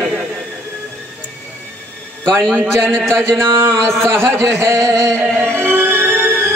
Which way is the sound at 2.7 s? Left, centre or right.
Centre.